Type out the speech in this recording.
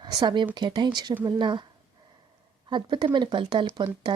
సమయం కేటాయించడం వలన అద్భుతమైన ఫలితాలు పొందుతారు.